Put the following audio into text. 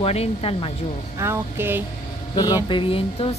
40 al mayor. Ah, ok. Los rompevientos.